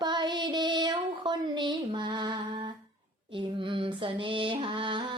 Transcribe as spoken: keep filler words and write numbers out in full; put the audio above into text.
ไปเดียวคนนี้มา อิ่มเสน่หา